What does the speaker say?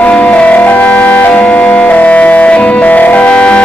(no speech)